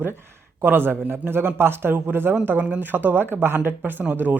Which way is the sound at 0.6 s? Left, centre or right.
Right.